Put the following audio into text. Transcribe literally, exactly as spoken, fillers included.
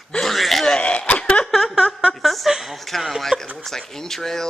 It's all kind of like, it looks like entrails.